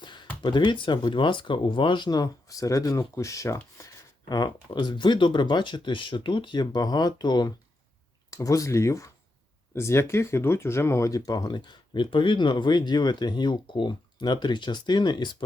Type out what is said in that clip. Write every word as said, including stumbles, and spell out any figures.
Подивіться, будь ласка, уважно всередину куща. Ви добре бачите, що тут є багато вузлів, з яких йдуть уже молоді пагони. Відповідно, ви ділите гілку на три частини і